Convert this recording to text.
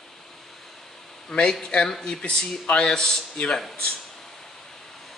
Make an EPCIS event.